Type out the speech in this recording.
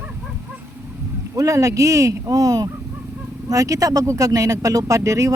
Wala lagi. Oh. Nakita ba gud kag nay nagpalupad diri?